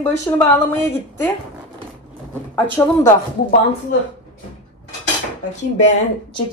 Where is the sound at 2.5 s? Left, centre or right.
Centre.